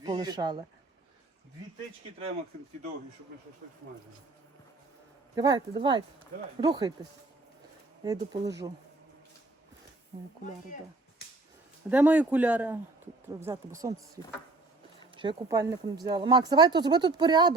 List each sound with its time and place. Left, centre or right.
0.0 s speech: centre
5.3 s speech: centre
8.0 s speech: centre
11.9 s speech: centre
15.1 s speech: centre